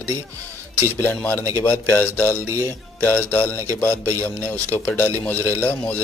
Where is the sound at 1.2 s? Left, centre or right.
Left.